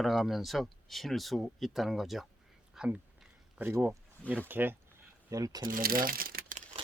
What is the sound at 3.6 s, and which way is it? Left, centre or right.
Speech, right.